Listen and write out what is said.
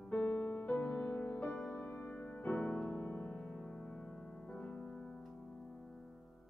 (no speech)